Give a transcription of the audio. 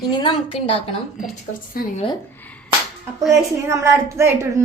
ഇനി നമുക്ക് ഉണ്ടാക്കണം കുറച്ച് കുറച്ച് സാധനങ്ങൾ. അപ്പോൾ ഗൈസ്, ഇനി നമ്മൾ അടുത്തതായിട്ട്.